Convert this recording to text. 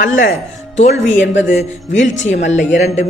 அல்ல, தோல்வி என்பது வீழ்ச்சியும் அல்ல. இரண்டும்.